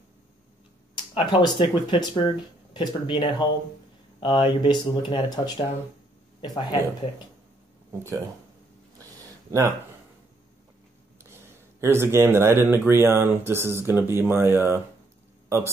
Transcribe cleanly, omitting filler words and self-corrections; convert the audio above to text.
I'd probably stick with Pittsburgh. Pittsburgh being at home, you're basically looking at a touchdown if I had to pick. Okay. Now, here's the game that I didn't agree on. This is going to be my